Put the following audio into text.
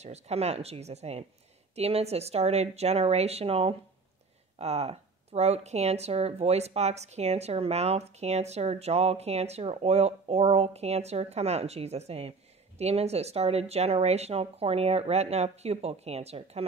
Come out in Jesus' name. Demons that started generational throat cancer, voice box cancer, mouth cancer, jaw cancer, oral cancer, come out in Jesus' name. Demons that started generational cornea, retina, pupil cancer, come